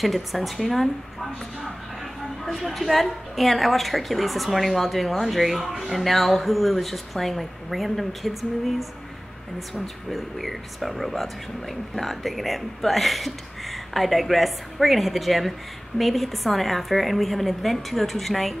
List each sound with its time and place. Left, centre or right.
0.0 s speech: centre
2.4 s speech: centre